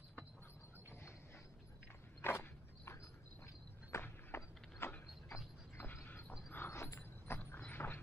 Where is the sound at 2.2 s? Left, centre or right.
Left.